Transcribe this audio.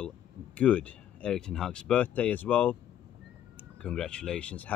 Good. Erik ten Hag's birthday as well. Congratulations.